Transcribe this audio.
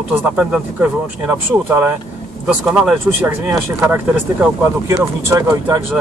To z napędem tylko i wyłącznie na przód, ale doskonale czuć, jak zmienia się charakterystyka układu kierowniczego i także